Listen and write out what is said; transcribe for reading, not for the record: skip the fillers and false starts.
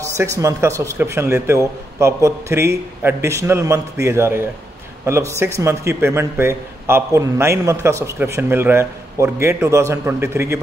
6 month का subscription लेते हो तो आपको 3 एडिशनल मंथ दिए जा रहे हैं, मतलब 6 मंथ की पेमेंट पे आपको 9 मंथ का सब्सक्रिप्शन मिल रहा है। और गेट 2023 की।